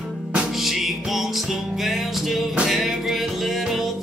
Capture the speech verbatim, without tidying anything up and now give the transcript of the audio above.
She wants the best of every little.